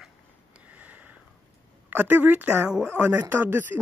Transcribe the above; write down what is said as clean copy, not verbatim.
At every time when I start this.